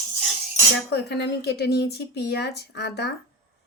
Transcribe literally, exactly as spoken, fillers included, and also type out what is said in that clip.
দেখো, এখানে আমি কেটে নিয়েছি পেঁয়াজ, আদা।